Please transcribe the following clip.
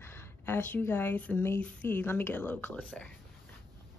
As you guys may see, let me get a little closer.